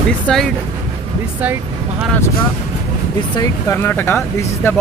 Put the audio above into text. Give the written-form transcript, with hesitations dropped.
This side Maharashtra, this side Karnataka. This is the